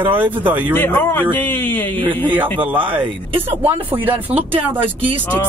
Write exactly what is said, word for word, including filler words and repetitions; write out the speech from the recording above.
Over though, you're in the, yeah, all right, you're, yeah, yeah, yeah, you're in the other lane. Isn't it wonderful? You don't have to look down at those gear sticks.